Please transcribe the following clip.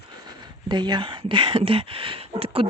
Де я, де, куди?